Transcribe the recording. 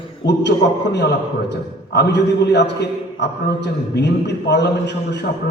উচ্চ কক্ষ নিয়ে আলাপ করেছেন। আমি যদি বলি আজকে আপনারা হচ্ছেন বিএনপির পার্লামেন্ট সদস্য, আপনারা।